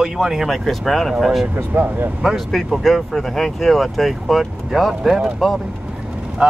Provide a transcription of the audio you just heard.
Oh, you want to hear my Chris Brown impression? Chris Brown, yeah. Most people go for the Hank Hill. I tell you what, God damn it, Bobby.